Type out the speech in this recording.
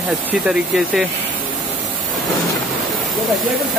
अच्छी तरीके से।